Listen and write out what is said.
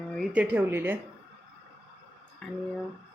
इथे ठेवलेले आहेत. आणि.